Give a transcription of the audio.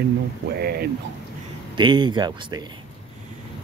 Bueno. Diga usted.